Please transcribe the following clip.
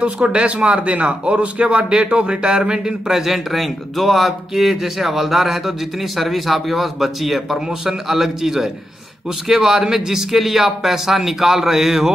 तो उसको डैश मार देना। और उसके बाद date of retirement in present rank, जो आपके जैसे हवलदार है तो जितनी सर्विस आपके पास बची है, प्रमोशन अलग चीज है। उसके बाद में जिसके लिए आप पैसा निकाल रहे हो।